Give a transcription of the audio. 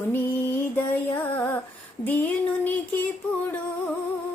నీ దయా దీనునికిప్పుడు.